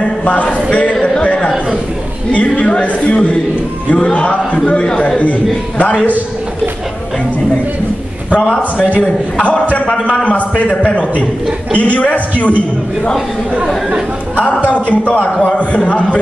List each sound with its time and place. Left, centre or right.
0.0 s a sound: left
1.0 s a man's voice: left
9.4 s a man's voice: left
14.6 s a man's voice: left